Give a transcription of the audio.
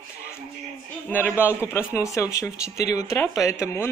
На рыбалку проснулся, в общем, в 4 утра, поэтому он